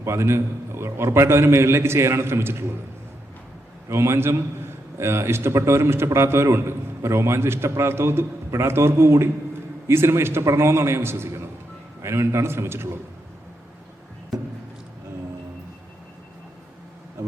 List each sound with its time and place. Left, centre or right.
0.0 s a man's voice: right
3.8 s a man's voice: right